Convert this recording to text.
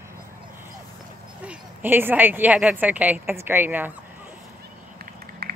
He's like, yeah, that's okay. That's great now.